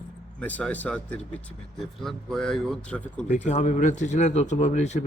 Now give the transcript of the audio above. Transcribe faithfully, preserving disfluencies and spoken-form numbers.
Mesai saatleri bitiminde falan bayağı yoğun trafik oluyor. Peki abi, üreticiler de otomobil işi.